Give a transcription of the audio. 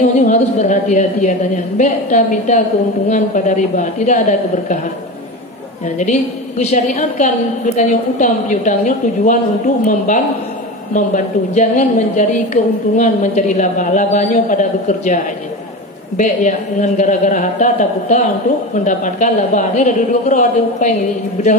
Nyoe harus berhati-hati ata nyan. Bék tamita keuntungan pada riba, tidak ada keberkahan. Ya, jadi geusyariatkan geutanyoe utang piutang nyoe tujuan untuk membantu, jangan mencari keuntungan, mencari laba. Laba nyoe pada bekerja aja. Bék ya ngon gara-gara harta taputa untuk mendapatkan laba. Dia dah duduk keudroe tu péng beudôh.